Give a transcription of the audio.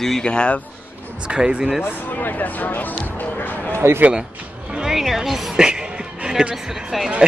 View you can have. It's craziness. How you feeling? I'm very nervous. Nervous but excited.